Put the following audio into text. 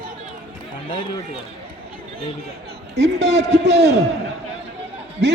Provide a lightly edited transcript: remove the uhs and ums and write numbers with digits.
2000 രൂപ കിട്ടിയോ? Impact player.